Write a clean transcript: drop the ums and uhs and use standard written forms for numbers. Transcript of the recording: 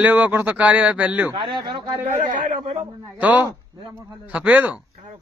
ले वो कुर्ता कार्य पहन लियो। तो सफेद हो।